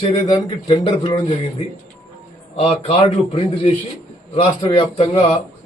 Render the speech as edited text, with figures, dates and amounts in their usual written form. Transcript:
చేరేదానికి tender పిలవడం జరిగింది. ఆ కార్డులు ప్రింట్ చేసి రాష్ట్ర వ్యాప్తంగా.